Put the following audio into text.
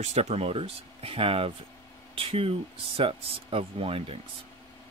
Stepper motors have two sets of windings.